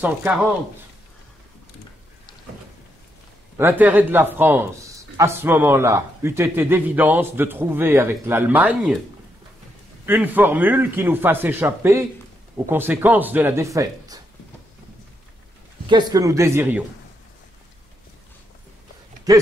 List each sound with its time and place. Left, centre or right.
3.5 s speech: centre
10.0 s speech: centre
15.9 s speech: centre
19.3 s speech: centre